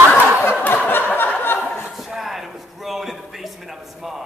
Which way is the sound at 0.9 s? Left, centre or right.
Left.